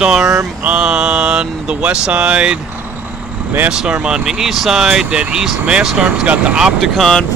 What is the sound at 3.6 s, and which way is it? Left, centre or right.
Speech, centre.